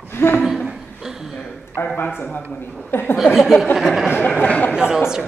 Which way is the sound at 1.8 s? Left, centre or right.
Left.